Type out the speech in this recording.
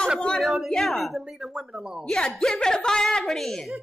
Want them, yeah. You need to leave the women alone. Yeah, get rid of Viagra then.